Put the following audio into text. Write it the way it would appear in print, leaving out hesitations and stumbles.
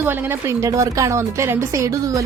ഇതുപോലെ ഇങ്ങനെ പ്രിന്റഡ് വർക്കാണ് വന്നിട്ട് രണ്ട് സൈഡും ഇതുപോലെ.